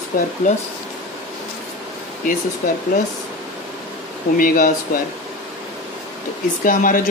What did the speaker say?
Square plus S square plus omega square. तो इसका हमारा जो